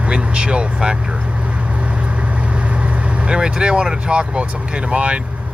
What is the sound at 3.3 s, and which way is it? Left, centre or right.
Speech, right.